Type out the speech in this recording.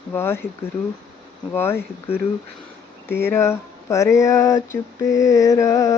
واہگرو واہگرو۔ تیرا بھریا چپیرا۔